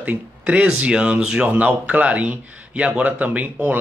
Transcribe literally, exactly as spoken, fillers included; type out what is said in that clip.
Tem treze anos, Jornal Clarim, e agora também online.